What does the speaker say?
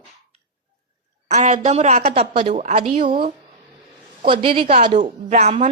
అనర్థము రాక తప్పదు. అదియు కొద్దిది కాదు.